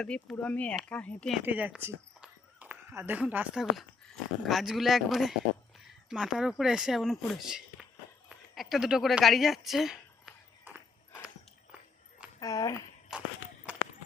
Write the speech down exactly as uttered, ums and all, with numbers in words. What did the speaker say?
দিয়ে পুরো আমি একা হেঁটে হেঁটে যাচ্ছি। আর দেখুন রাস্তাগুলো, গাছগুলো একবারে মাথার উপরে এসে এমন পড়েছে। একটা দুটো করে গাড়ি যাচ্ছে। আর।